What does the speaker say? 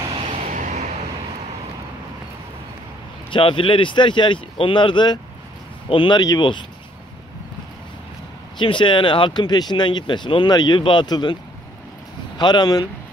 Kafirler ister ki onlar da onlar gibi olsun. Kimse yani hakkın peşinden gitmesin. Onlar gibi batılın, haramın,